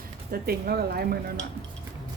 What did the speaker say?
แต่ติ่งเราก็หลายหมื่นแล้วเนาะ